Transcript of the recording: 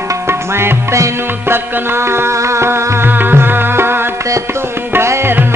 میں تینوں تکنا تے توں غیر۔